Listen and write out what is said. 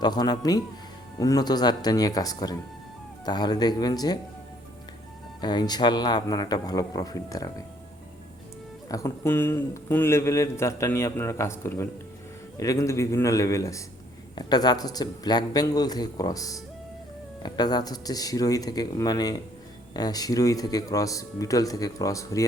তখন আপনি উন্নত জাতটা নিয়ে কাজ করেন, তাহলে দেখবেন যে ইনশাআল্লাহ আপনার একটা ভালো প্রফিট দাঁড়াবে। এখন কোন কোন লেভেলের জাতটা নিয়ে আপনারা কাজ করবেন, এটা কিন্তু বিভিন্ন লেভেল আছে। একটা জাত হচ্ছে ব্ল্যাক বেঙ্গল থেকে ক্রস, একটা জাত হচ্ছে শিরোহী থেকে, মানে শিরোহী থেকে ক্রস, বিটল থেকে ক্রস, হরিয়ানা।